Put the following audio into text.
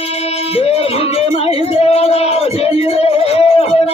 देर मुखे माई सेवालाल छेनी रे।